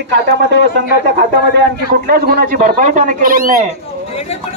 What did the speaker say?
खात्यामध्ये व संघाच्या खात्यामध्ये आणखी कुठल्याच गुणाची भरपाई त्याने केलेली नाही.